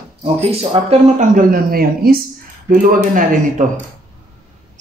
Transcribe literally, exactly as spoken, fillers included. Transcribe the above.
Okay, so after matanggal na ngayon is, luluwagan natin ito.